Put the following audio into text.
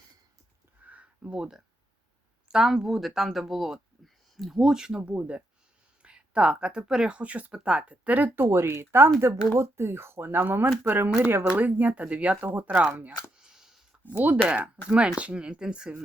Буде. Там буде, там, де було гучно, буде. Так, а тепер я хочу спитати: території, там, де було тихо, на момент перемир'я Великдня та 9 травня, буде зменшення інтенсивності?